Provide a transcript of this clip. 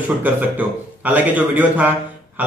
Shoot कर सकते हो। हालांकि जो वीडियो था,